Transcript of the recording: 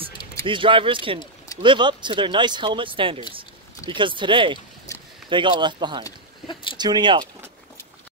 These drivers can live up to their nice helmet standards, because today they got left behind. Tuning out.